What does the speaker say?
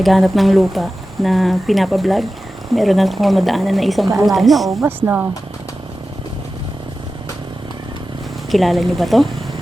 Naghanap ng lupa na pinapablog. Meron na akong madaanan na isang prutas. Kala nyo, ubas, no? Kilala nyo ba to?